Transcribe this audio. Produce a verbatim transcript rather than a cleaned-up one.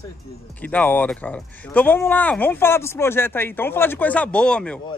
Certeza. Que da hora, cara. Então vamos lá, vamos falar dos projetos aí. Então vamos falar de coisa boa, meu.